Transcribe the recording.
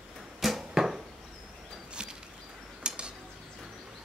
(no speech)